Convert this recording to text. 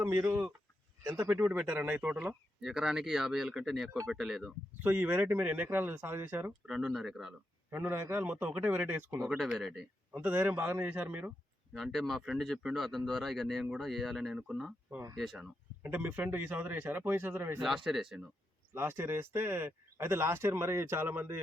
మీరు ఎంత పెట్టుబడి పెట్టారన్న ఈ తోటలో? ఎకరానికి 50,000 కంటే నేను ఎక్కువ పెట్టలేదు. సో ఈ వెరైటీ మీరు ఎన్ని ఎకరాలు సాగు చేశారు? 2.5 ఎకరాలు. 2.5 ఎకరాలు మొత్తం ఒకటే వెరైటీ వేసుకున్నారు? ఒకటే వెరైటీ. అంత ధైర్యం బాగానే చేశారు మీరు. అంటే మా ఫ్రెండ్ చెప్పిండు, అతని ద్వారా ఇక నేను కూడా వేయాలని అనుకున్నా, వేసాను. అంటే మీ ఫ్రెండ్ ఈ సంవత్సరం వేసారా, పోయిన సంవత్సరం వేసారా? లాస్ట్ ఇయర్ వేసాను. లాస్ట్ ఇయర్ వేస్తే, అయితే లాస్ట్ ఇయర్ మరి చాలా మంది.